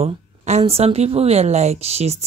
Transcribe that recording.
And some people were like, she's